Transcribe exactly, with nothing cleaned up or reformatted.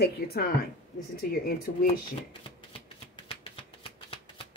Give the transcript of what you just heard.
Take your time. Listen to your intuition.